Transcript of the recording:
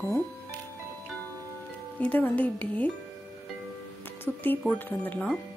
இதை வந்து இப்படியே சுற்றி போட்டுட்டு வந்துடலாம்.